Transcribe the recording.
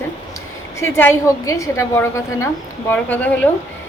সে যাই হোক গে, সেটা বড় কথা না। বড় কথা হলো